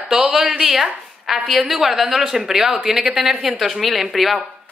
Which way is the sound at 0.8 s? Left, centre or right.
Centre.